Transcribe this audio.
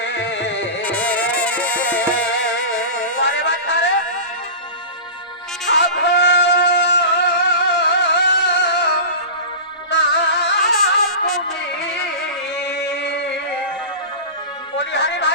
আরে বাচ্চারে সাধু না তুমি। বলি হরে।